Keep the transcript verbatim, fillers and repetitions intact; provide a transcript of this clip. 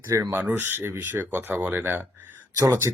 মানুষ এ বিষয়ে কথা বলে না, চলচ্চিত্র।